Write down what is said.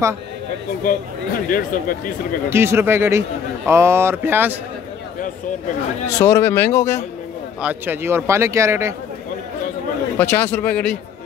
150 रुपये, 30 रुपये। 30 रुपये गड़ी। और प्याज? प्याज 100 रुपये। 100 रुपये महंगा हो गया। अच्छा जी, और पालक क्या रेट है? 50 रुपये गड़ी।